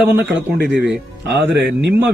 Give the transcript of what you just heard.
ಕಳ್ಕೊಂಡಿದೀವಿ. ಆದ್ರೆ ನಿಮ್ಮ.